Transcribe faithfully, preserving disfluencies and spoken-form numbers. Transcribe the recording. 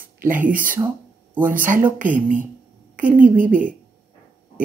Las hizo Gonzalo Kenny. Kenny vive.